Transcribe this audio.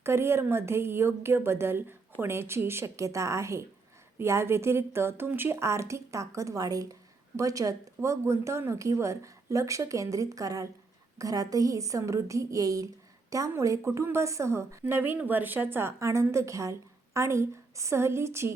करिअरमध्ये योग्य बदल होण्याची शक्यता आहे. या व्यतिरिक्त तुमची आर्थिक ताकद वाढेल. बचत व गुंतवणुकीवर लक्ष केंद्रित कराल. घरातही समृद्धी येईल. त्यामुळे कुटुंबासह नवीन वर्षाचा आनंद घ्याल आणि सहलीची.